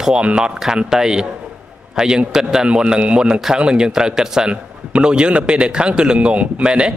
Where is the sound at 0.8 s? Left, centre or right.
Centre.